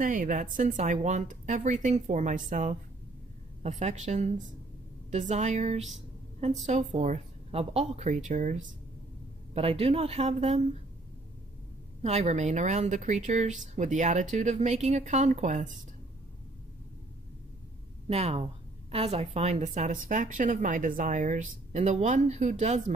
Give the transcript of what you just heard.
Say that since I want everything for myself, affections, desires, and so forth of all creatures, but I do not have them, I remain around the creatures with the attitude of making a conquest. Now, as I find the satisfaction of my desires in the one who does